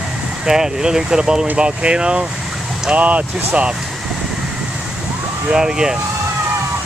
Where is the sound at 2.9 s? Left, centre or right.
Right.